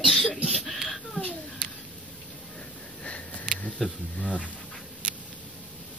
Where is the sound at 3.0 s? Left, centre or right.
Left.